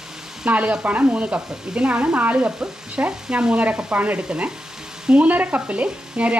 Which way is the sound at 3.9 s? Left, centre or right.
Right.